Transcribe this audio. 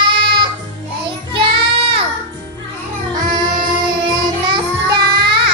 Let it go.